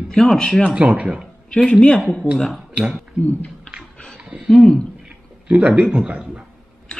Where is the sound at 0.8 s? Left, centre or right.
Right.